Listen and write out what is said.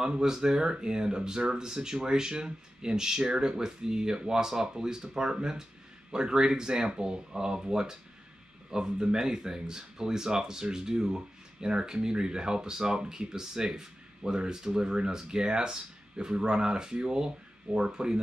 Was there and observed the situation and shared it with the Wausau Police Department. What a great example of the many things police officers do in our community to help us out and keep us safe, whether it's delivering us gas if we run out of fuel or putting